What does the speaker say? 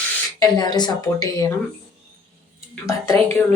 എല്ലാവരും സപ്പോർട്ട് ചെയ്യണം. അപ്പം അത്രയൊക്കെ ഉള്ളൂ.